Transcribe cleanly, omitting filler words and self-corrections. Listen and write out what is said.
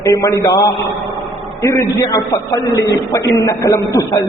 ஏ மனிதா, இர்ஜிஅ ஃபஸல்லி ஃபஇன்னக லம் துஸல்லி.